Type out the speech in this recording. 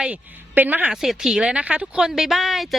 เป็นมหาเศรษฐีเลยนะคะ ทุกคนบ๊ายบายเจอ